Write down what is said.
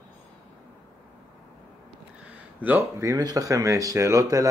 זהו, ואם יש לכם שאלות אליי.